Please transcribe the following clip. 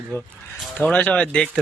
তোমরা সবাই দেখতে।